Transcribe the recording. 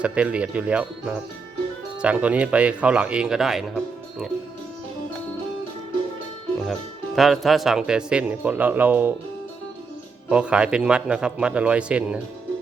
สเตนเลสอยู่แล้วนะครับ สั่งตัวนี้ไปเข้าหลักเองก็ได้นะครับเนี่ย นะครับถ้าสั่งแต่เส้นเนี่ยเรา พอขายเป็นมัดนะครับ มัดละ100เส้นนะ